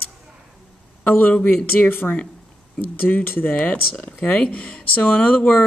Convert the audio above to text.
a little bit different due to that. Okay, so in other words,